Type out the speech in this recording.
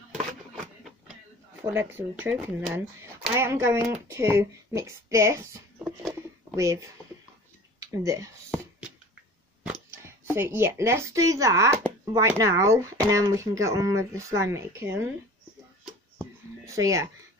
For legs are choking then. I am going to mix this with this. So yeah, let's do that right now, and then we can get on with the slime making. So yeah.